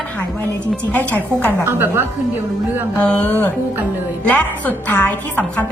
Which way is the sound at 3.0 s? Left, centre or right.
Centre.